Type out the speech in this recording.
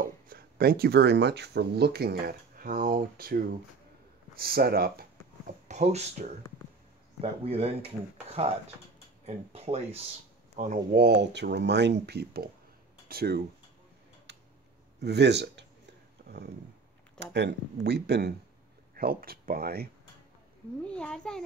Thank you very much for looking at how to set up a poster that we then can cut and place on a wall to remind people to visit. And we've been helped by Me.